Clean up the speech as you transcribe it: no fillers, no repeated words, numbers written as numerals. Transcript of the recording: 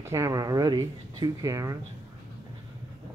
Camera already, two cameras.